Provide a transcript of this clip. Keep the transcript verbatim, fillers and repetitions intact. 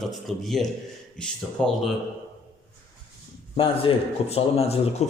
Tutulub, yer istipoldur. Mənzil kupçalı mənzildir.